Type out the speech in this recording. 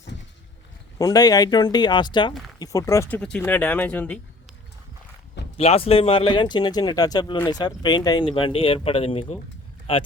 Hyundai i20 Asta. ఈ foot రెస్ట్కు చిన్న damage ఉంది. గ్లాసులు ఏం మారలే కానీ చిన్న చిన్న టచ్అప్లు ఉన్నాయి సార్. పెయింట్ అయింది బండి, ఏర్పడదు మీకు. ఆ.